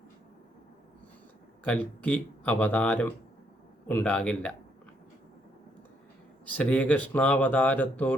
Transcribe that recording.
കൽക്കി അവതാരം ഉണ്ടാകില്ല. ശ്രീകൃഷ്ണാവതാരത്തോടു.